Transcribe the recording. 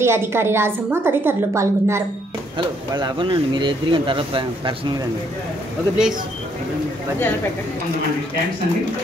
అధికారి రాజమ్మ తదితరులు పాల్గొన్నారు. హలో, వాళ్ళు అవ్వనండి, మీరు ఎదురుగా తర్వాత పర్సనల్గా. Okay please. Thanks అండి.